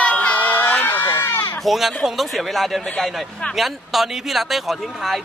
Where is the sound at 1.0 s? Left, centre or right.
Left.